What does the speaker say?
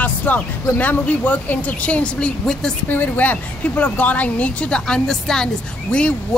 Strong. Remember, we work interchangeably with the spirit realm. People of God, I need you to understand this. We